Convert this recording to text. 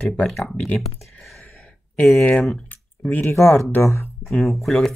tre variabili. E vi ricordo quello che